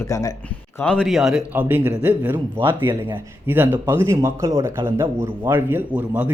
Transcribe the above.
இருக்காங்க. காவிரி ஆறு அப்படிங்கிறது வெறும் வார்த்தை இல்லைங்க. இது அந்த பகுதி மக்களோட கலந்த ஒரு வாழ்வியல், ஒரு மகிழ்ச்சி.